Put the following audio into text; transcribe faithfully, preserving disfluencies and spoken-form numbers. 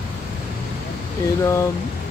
It um.